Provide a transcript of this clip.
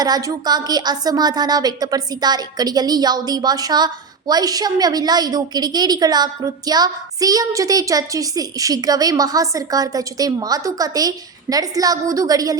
ರಾಜು ಕಾಗೆ ಅಸಮಾಧಾನ ವ್ಯಕ್ತಪಡಿಸಿದ್ದಾರೆ. ಗಡಿಯಲ್ಲಿ ಯಾವುದೇ ಭಾಷಾ ವೈಷಮ್ಯವಿಲ್ಲ, ಇದು ಕಿಡಿಗೇಡಿಗಳ ಕೃತ್ಯ. ಸಿಎಂ ಜೊತೆ ಚರ್ಚಿಸಿ ಶೀಘ್ರವೇ ಮಹಾ ಸರ್ಕಾರದ ಜೊತೆ ಮಾತುಕತೆ ನಡೆಸಲಾಗುವುದು. ಗಡಿಯಲ್ಲಿ.